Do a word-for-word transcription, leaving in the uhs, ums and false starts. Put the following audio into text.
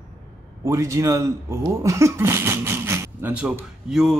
Original हो। अनि सो यो।